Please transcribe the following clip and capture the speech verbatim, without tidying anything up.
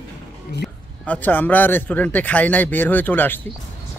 আচ্ছা, আমরা রেস্টুরেন্টে খাই নাই, বের হয়ে চলে আসছি।